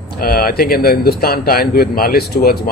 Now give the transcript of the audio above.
I think in the Hindustan Times with malice towards